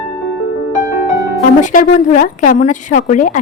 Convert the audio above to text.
নমস্কার বন্ধুরা, কেমন আছো সকলে?